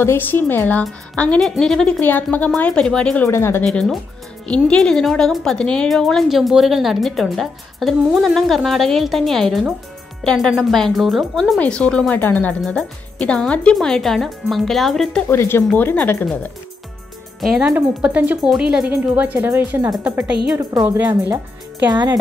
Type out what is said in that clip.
സ്വദേശി മേള, അങ്ങനെ നിരവധി ക്രിയാത്മകമായ പരിപാടികൾ ഇവിടെ നടന്നിരുന്നു. ഇന്ത്യയിൽ ഇതിനോടകം 17ഓളം ജംബോറികൾ നടന്നിട്ടുണ്ട്. അതിൽ 3 എണ്ണം കർണാടകയിൽ തന്നെയായിരുന്നു, 2 എണ്ണം ബാംഗ്ലൂരിലും ഒന്ന് മൈസൂറിലുമായിട്ടാണ് നടന്നത്. ഇതാദ്യമായിട്ടാണ് മംഗലാപുരത്ത് ഒരു ജംബോറി നടക്കുന്നത്. ഏതാണ്ട് 35 കോടിയിലധികം രൂപ ചെലവഴിച്ച് നടത്തപ്പെട്ട ഈ ഒരു പ്രോഗ്രാമിൽ കാനഡ,